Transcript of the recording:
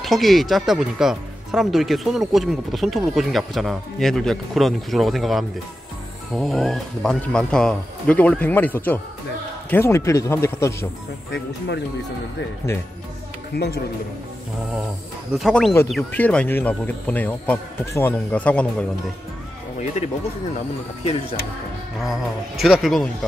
턱이 짧다 보니까 사람도 이렇게 손으로 꼬집는 것보다 손톱으로 꼬집는 게 아프잖아. 얘네들도 약간 그런 구조라고 생각을 하면 돼. 오, 근데 많긴 많다. 여기 원래 100마리 있었죠? 네. 계속 리필되죠. 사람들이 갖다 주죠. 150마리 정도 있었는데 네. 금방 줄어들더라고요. 아, 근데 사과 농가에도 좀 피해를 많이 주나 보네요. 복숭아 농가, 사과 농가 이런데. 얘들이 먹을 수 있는 나무는 다 피해를 주지 않을까. 아, 죄다 긁어놓으니까.